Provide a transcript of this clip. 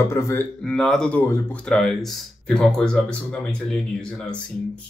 Dá pra ver nada do olho por trás. Fica uma coisa absurdamente alienígena, assim.